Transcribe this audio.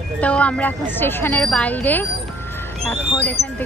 তো আমরা এখন স্টেশনের বাইরে, এখন এখান থেকে।